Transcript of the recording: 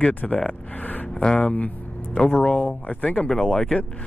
Get to that. Overall, I think I'm going to like it.